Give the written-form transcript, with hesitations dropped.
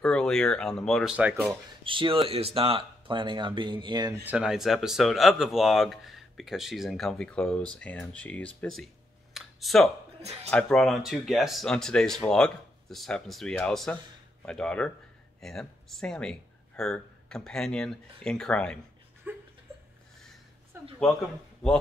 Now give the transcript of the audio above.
Earlier on the motorcycle. Sheila is not planning on being in tonight's episode of the vlog because she's in comfy clothes and she's busy. So I brought on two guests on today's vlog. This happens to be Allison, my daughter, and Sammy, her companion in crime. Welcome.